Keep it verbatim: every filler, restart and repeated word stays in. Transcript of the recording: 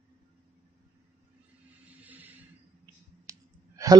Hello.